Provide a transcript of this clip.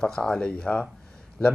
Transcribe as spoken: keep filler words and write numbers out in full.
عليها. لم.